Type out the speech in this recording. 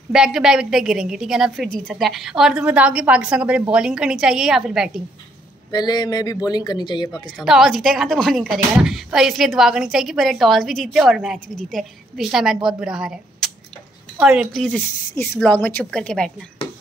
Back to back wicket गिरेंगे, ठीक है ना, फिर जीत सकता है। और तुम बताओ कि पाकिस्तान को पहले बॉलिंग करनी चाहिए या फिर बैटिंग? पहले मैं भी बॉलिंग करनी चाहिए पाकिस्तान। टॉस जीतेगा तो बॉलिंग करेगा ना, पर इसलिए दुआ करनी चाहिए कि पहले टॉस भी जीते और मैच भी जीते। पिछला मैच बहुत बुरा हारा है। और प्लीज़ इस व्लॉग में चुप करके बैठना।